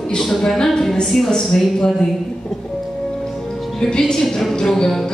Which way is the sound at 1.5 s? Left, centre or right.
Centre.